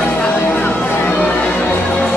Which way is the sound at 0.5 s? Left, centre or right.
Left.